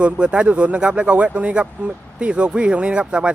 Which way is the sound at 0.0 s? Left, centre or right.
Centre.